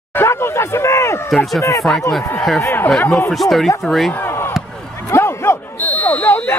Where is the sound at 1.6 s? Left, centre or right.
Left.